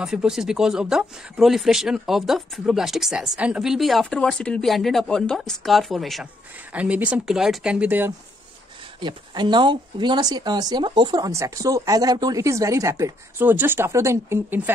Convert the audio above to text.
Fibrosis because of the proliferation of the fibroblastic cells, and will be afterwards it will be ended up on the scar formation, and maybe some keloids can be there. Yep. And now we're gonna see about offer onset. So as I have told, it is very rapid. So just after the